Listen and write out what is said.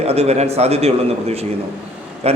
അത് വരാൻ സാധ്യതയുള്ളെന്ന് പ്രതീക്ഷിക്കുന്നു. കാരണം.